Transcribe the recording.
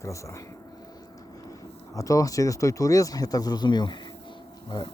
Краса. А то через той туризм, я так зрозумів,